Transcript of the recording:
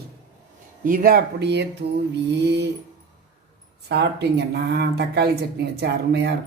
இதை அப்படியே தூவி சாப்பிட்டீங்கன்னா தக்காளி சட்னி வச்சு அருமையாக இருக்கும்.